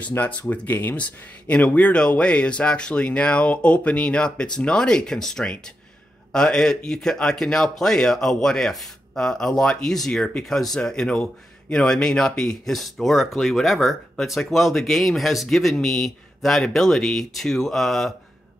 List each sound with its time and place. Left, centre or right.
0.0 s speech: centre